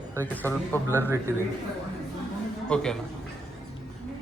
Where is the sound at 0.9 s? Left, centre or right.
Centre.